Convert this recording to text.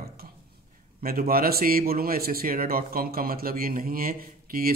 मैं दोबारा से यही बोलूँगा, sscadda.com का मतलब ये नहीं है कि ये